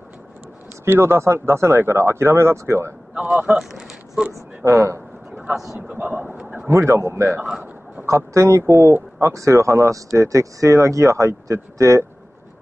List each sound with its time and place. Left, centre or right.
0.8 s speech: right
3.5 s a sound: centre
4.6 s speech: right
5.9 s speech: right
6.7 s speech: right